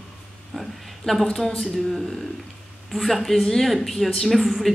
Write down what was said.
L'important c'est de vous faire plaisir, et puis si jamais vous voulez